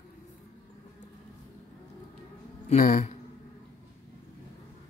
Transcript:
Nah.